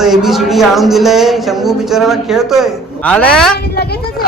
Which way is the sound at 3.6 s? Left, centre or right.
Left.